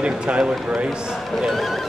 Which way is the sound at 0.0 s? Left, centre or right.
Right.